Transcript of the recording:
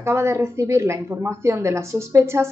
Acaba de recibir la información de las sospechas.